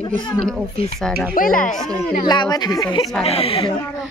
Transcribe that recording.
बिसिनि अफिसाराबो सफैबाय, अफिसार साराबो।